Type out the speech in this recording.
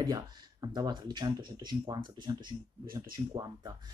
Media andava tra le 100, 150, 200, 250.